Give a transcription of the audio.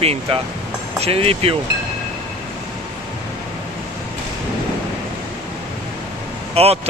Spinta, scendi di più. 8.